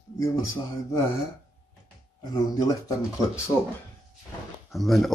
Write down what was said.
The other side there, and then you lift them clips up and then